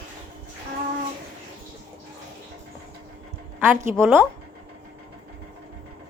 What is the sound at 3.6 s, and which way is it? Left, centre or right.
Speech, centre.